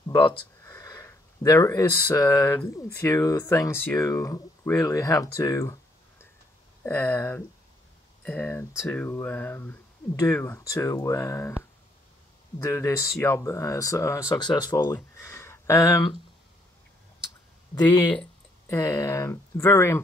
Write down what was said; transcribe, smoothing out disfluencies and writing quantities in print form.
But there is a few things you really have to do to do this job successfully. The very